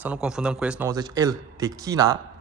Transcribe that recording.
Să nu confundăm cu S90L de China.